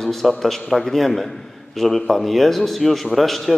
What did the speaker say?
Jezusa też pragniemy, żeby Pan Jezus już wreszcie